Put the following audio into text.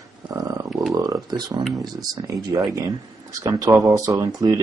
We'll load up this one because it's an AGI game. SCUMM 12 also included